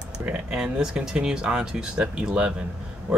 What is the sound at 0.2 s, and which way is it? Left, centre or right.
Speech, centre.